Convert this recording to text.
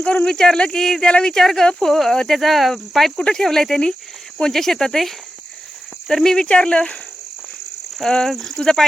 करून विचारलं की त्याला विचार ग, त्याचा पाईप कुठं ठेवलाय त्यांनी, कोणत्या शेतात आहे. तर मी विचारलं, तुझा पाईप.